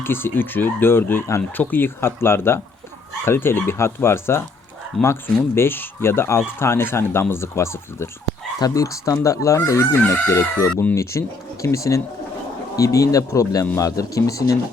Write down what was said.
İkisi, üçü, dördü, yani çok iyi hatlarda kaliteli bir hat varsa maksimum 5 ya da 6 tanesi hani damızlık vasıflıdır. Tabi ırk standartlarını da iyi bilmek gerekiyor bunun için. Kimisinin ibiğinde problem vardır. Kimisinin